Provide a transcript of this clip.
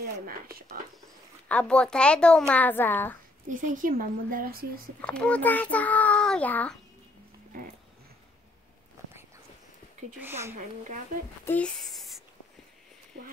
Masher. A potato masher. Do you think your mum would let us use the potato masher? Potato, yeah. Alright. Could you run home and grab it? This.